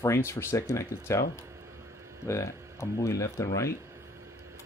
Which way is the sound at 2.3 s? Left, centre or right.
Centre.